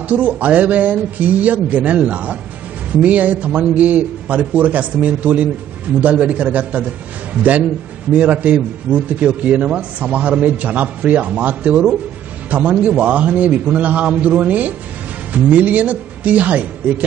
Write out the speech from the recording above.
අතුරු අයවැයන් කීයක් ගෙනල්ලා මේ අය තමන්ගේ පරිපූරක ඇස්තමේන්තු වලින් මුදල් වැඩි කරගත්තද? දැන් මේ රටේ වෘත්තිකයෝ කියනවා සමහර මේ ජනප්‍රිය අමාත්‍යවරු තමන්ගේ වාහනේ විකුණලා හාමුදුරුවනේ මිලියන 30යි. ඒ